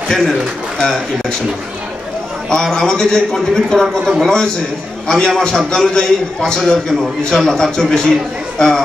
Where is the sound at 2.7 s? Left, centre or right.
Centre.